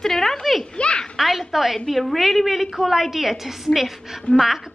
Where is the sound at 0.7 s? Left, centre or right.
Left.